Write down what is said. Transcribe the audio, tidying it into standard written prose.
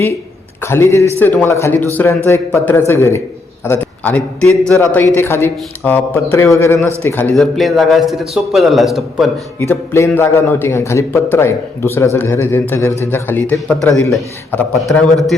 खाली जे दिसतंय तुम्हाला, खाली दुसऱ्यांचं एक पत्र्याचं घर आहे आता. आणि तेच जर आता इथे खाली पत्रे वगैरे नसते, खाली जर प्लेन जागा असती तर सोपं झालं असतं. पण इथं प्लेन जागा नव्हती आणि खाली पत्रा आहे, दुसऱ्याचं घर आहे, ज्यांचं घर त्यांच्या खाली इथे पत्रा दिला आहे. आता पत्र्यावरती.